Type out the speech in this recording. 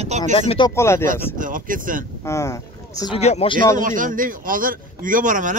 Dokument olib qoladi deyapsiz. Olib ketsin. Ha. Siz uyga mashina oldim deysiz. Deb hozir uyga boraman.